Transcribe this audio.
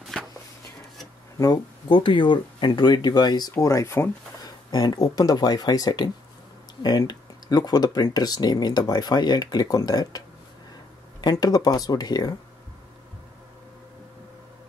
Now go to your Android device or iPhone and open the Wi-Fi setting and look for the printer's name in the Wi-Fi and click on that. Enter the password here.